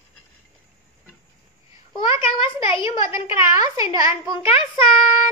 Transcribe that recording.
Wah, Kang Mas Bayu mboten kraos sendokan pungkasan.